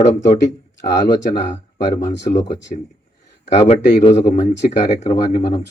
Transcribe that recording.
అవడంతో ఆ ఆలోచన వారి మనసులోకి వచ్చింది. కాబట్టి ఈరోజు ఒక మంచి కార్యక్రమాన్ని మనం.